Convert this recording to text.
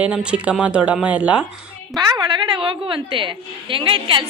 ನಮ್ಮ ಚಿಕ್ಕಮ್ಮ, ದೊಡ್ಡಮ್ಮ ಎಲ್ಲ. ಬಾ, ಒಳಗಡೆ ಹೋಗುವಂತೆ. ಹೆಂಗೈತ್ ಕೆಲ್ಸ?